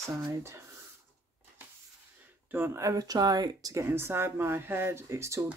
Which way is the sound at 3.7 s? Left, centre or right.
Right.